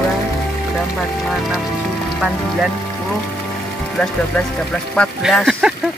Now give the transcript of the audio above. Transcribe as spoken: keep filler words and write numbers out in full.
Tiga, empat, lima, enam, tujuh, delapan, sembilan, sepuluh, sebelas, dua belas, tiga belas, empat belas.